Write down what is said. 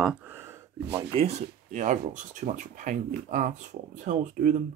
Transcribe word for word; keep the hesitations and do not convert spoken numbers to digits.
Be my guess. It, yeah, overall, it's just too much of a pain in the ass for Mattel to do them.